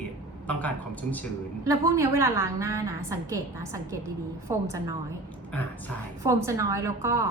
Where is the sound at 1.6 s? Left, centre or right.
Centre.